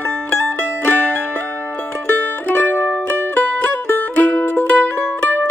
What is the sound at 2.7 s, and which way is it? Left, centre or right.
Music, left.